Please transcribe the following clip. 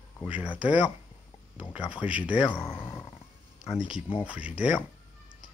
Congélateur, donc un frigidaire, un équipement frigidaire.